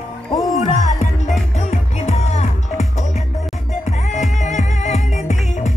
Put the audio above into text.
पूरा लंदन ठुमकदा। ओ जदों नचे।